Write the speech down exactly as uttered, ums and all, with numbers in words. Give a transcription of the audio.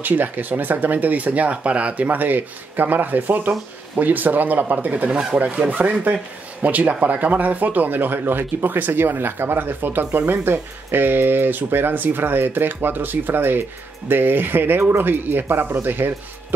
Mochilas que son exactamente diseñadas para temas de cámaras de fotos. Voy a ir cerrando la parte que tenemos por aquí al frente. Mochilas para cámaras de foto, donde los, los equipos que se llevan en las cámaras de foto actualmente eh, superan cifras de tres, cuatro cifras de, de, en euros y, y es para proteger.